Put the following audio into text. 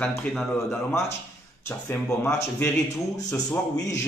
Rentré dans le match, tu as fait un bon match. Veretout, ce soir, oui,